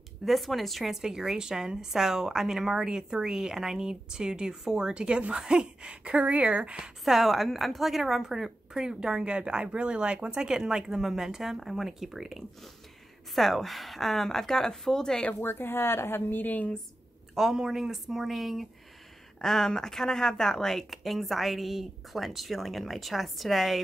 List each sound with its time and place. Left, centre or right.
0.2 s a woman's voice: centre
1.0 s a woman's voice: centre
6.8 s a woman's voice: centre
15.3 s a woman's voice: left
17.4 s a woman's voice: centre
19.4 s a woman's voice: centre